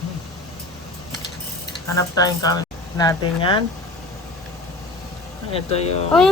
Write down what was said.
Hanap tayong camera natin yan. Ito yung...